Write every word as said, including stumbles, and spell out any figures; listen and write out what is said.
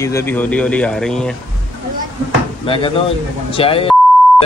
चीज़ें भी होली होली आ रही हैं। मैं कहता हूँ चाय।